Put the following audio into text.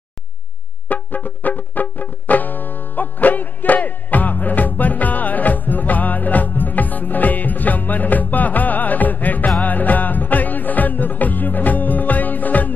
ओ खई के पान बनारस वाला, इसमें चमन बहार है डाला, ऐसन खुशबू ऐसन।